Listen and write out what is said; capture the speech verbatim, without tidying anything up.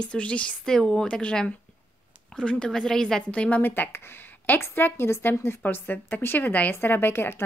Już gdzieś z tyłu, także różnie to bywa z realizacją. Tutaj mamy tak, ekstrakt niedostępny w Polsce, tak mi się wydaje, Sarah Baker.